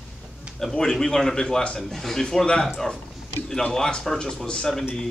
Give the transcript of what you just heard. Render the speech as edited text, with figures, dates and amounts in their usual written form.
And boy, did we learn a big lesson, because before that, the last purchase was 70.